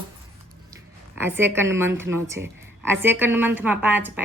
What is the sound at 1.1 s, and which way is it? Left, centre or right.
A woman's voice, centre.